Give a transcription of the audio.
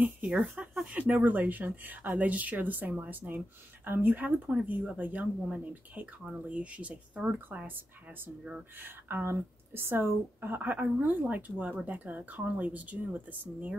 Here. No relation. They just share the same last name. You have the point of view of a young woman named Kate Connolly. She's a third-class passenger. So I really liked what Rebecca Connolly was doing with this narrative.